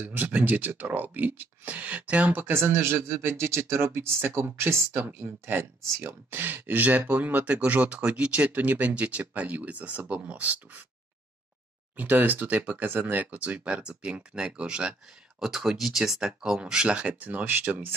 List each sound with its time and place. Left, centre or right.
0.0 s speech: right
12.0 s speech: right